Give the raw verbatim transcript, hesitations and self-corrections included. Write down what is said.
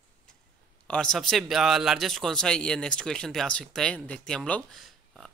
और सबसे लार्जेस्ट कौन सा है, ये नेक्स्ट क्वेश्चन पे आ सकता है, देखते हैं हम लोग।